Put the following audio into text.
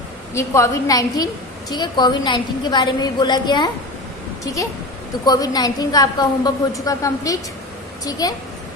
ये कोविड-19, ठीक है, कोविड-19 के बारे में भी बोला गया है, ठीक है। तो कोविड-19 का आपका होमवर्क हो चुका कंप्लीट, ठीक है।